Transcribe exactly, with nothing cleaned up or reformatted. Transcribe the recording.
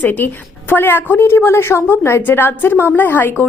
এটি। ফলে এখন এটি বলা সম্ভব নয় যে রাজ্যের মামলায় হাইকোর্ট।